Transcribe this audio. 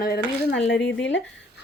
വരുന്നത്. ഇത് നല്ല രീതിയിൽ.